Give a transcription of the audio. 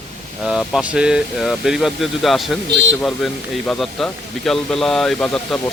পাশে বেড়িবাঁধ দিয়ে যদি আসেন দেখতে পারবেন এই বাজারটা। বিকালবেলা এই বাজারটা।